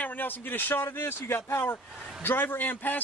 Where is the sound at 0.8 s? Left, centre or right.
Left.